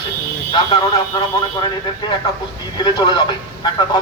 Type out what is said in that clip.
যার কারণে আপনারা মনে করেন এদেরকে একটা কুস্তি দিলে চলে যাবে, একটা।